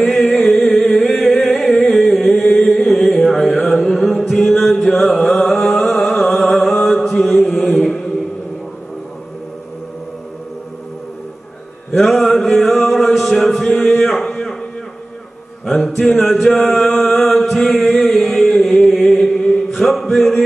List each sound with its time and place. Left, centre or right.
0.0 s music: centre
2.5 s chant: centre
3.3 s mantra: centre
5.2 s music: centre
5.5 s a sound: centre
5.9 s mantra: centre
11.9 s chant: centre
13.8 s a sound: centre
15.6 s mantra: centre
16.0 s chant: centre
19.8 s music: centre